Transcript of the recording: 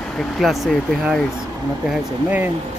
¿Qué clase de teja es? Una teja de cemento.